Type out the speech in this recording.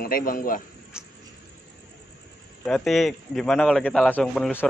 Tebang gua. Berarti gimana kalau kita langsung penelusur?